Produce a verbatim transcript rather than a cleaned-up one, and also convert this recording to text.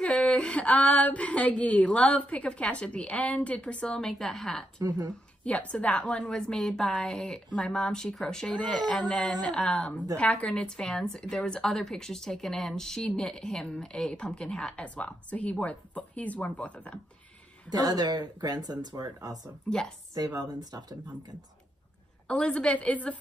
Okay, uh, Peggy, love pick of cash at the end. Did Priscilla make that hat? Mm-hmm. Yep, so that one was made by my mom. She crocheted it, and then um, The- Packer Knits fans, there was other pictures taken and she knit him a pumpkin hat as well. So he wore, he's worn both of them. The oh. other grandsons wore it also. Yes. They've all been stuffed in pumpkins. Elizabeth, is the